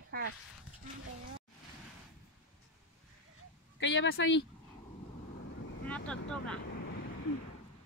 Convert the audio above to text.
¿Qué llevas ahí? Una tortuga.